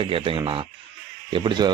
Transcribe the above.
கேட்டிங்கன்னா எப்படி?